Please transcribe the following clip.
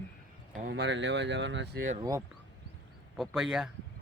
હવે મારે લેવા જવાના છે રોપ પપૈયા.